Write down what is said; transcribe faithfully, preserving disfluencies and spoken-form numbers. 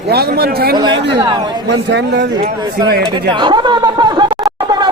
మన ఛానల్ లేదు, మన ఛానల్ లేదు. శివ. సమయం ముప్పై సెకండ్లు.